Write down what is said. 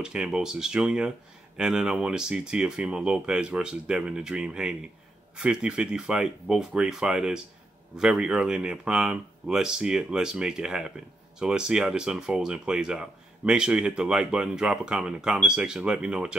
Kambosos Jr. And then I want to see Teofimo Lopez versus Devin the Dream Haney. 50-50 fight, both great fighters, very early in their prime. Let's see it. Let's make it happen. So let's see how this unfolds and plays out. Make sure you hit the like button, drop a comment in the comment section. Let me know what y'all